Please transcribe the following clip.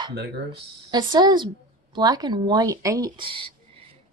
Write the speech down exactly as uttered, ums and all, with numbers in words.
Metagross? It says black and white eight.